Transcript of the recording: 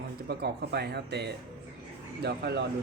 ผมจะประกอบเข้าไปนะครับ แต่ เดี๋ยวค่อยรอดู